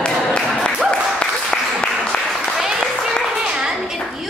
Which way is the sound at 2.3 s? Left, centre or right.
Centre.